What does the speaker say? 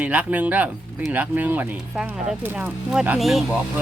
นี่หลักหนึ่งเด้อวิ่งหลักหนึ่งวันนี้ ฟังเอาเด้อพี่น้องงวดนี้ หลักหนึ่งบอกเพิ่น